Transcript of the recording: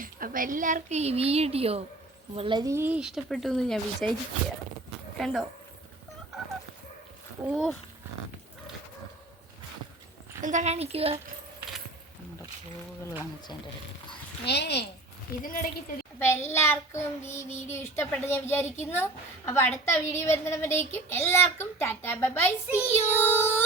അപ്പം എല്ലാവർക്കും ഈ വീഡിയോ വളരെ ഇഷ്ടപ്പെട്ടു എന്ന് ഞാൻ വിചാരിക്കുക. കണ്ടോ? ഓ, എന്താ കാണിക്കുക? നമ്മുടെ പൂവുകൾ കാണിച്ചതിന്റെ ഇടയ്ക്ക്. ഇതിനിടയ്ക്ക് ചെടി. അപ്പം എല്ലാവർക്കും ഈ വീഡിയോ ഇഷ്ടപ്പെട്ടു ഞാൻ വിചാരിക്കുന്നു. അപ്പോൾ അടുത്ത വീഡിയോ വരുന്നിടത്തേക്കും എല്ലാവർക്കും tata, bye bye, see you.